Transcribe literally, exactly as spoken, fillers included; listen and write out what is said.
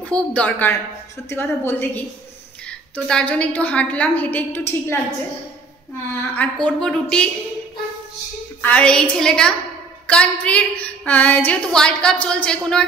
খুব দরকার সত্যি কথা বলতে কি। তো তার জন্য একটু হাঁটলাম, হেঁটে একটু ঠিক লাগছে। আর করবো রুটি। আর এই ছেলেটা কান্ট্রির, যেহেতু ওয়ার্ল্ড কাপ চলছে, কোনো।